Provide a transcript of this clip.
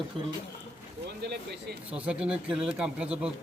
करून सोसायटीने केलेलं कामकाज.